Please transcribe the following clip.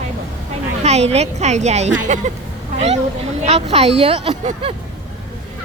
ไข่เล็กไข่ใหญ่ เอาไข่เยอะ